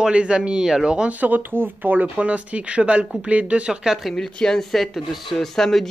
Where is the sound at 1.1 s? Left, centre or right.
Right.